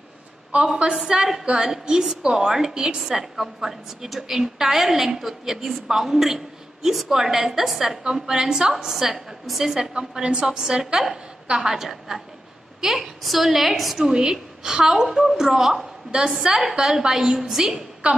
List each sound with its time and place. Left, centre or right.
0.5 s a woman's voice: right
0.9 s a woman's voice: centre
16.1 s a woman's voice: centre